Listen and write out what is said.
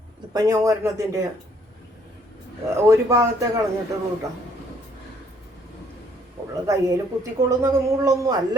ഇതിപ്പം ഞാൻ ഒരെണ്ണത്തിന്റെ ഒരു ഭാഗത്തെ കളഞ്ഞിട്ടുള്ളൂ കേട്ടോ. മുള്ള് കയ്യിൽ കുത്തിക്കൊള്ളുന്ന മുള്ളൊന്നും അല്ല.